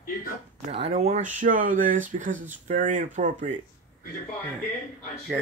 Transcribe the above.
Now, I don't want to show this because it's very inappropriate.